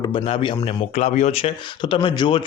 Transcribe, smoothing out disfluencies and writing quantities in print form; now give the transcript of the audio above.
બનાવી અમને મોકલાવ્યો છે. તો તમે જુઓ.